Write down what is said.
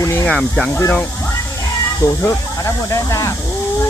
คู่นี้งามจังพี่น้อง โตเถอะ เอาทั้งหมดได้จ้า โอ้